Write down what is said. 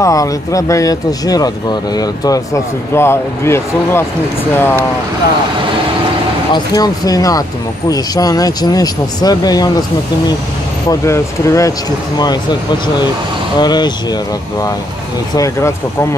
Ali treba i etažirat gore, jer to je sad su dvije suglasnice, a s njom se inatimo, kužiš, ona neće ništa na sebe i onda smo ti mi pod skrivečki smo je sad počeli režije razdvajati. Sve je gradsko komunalno.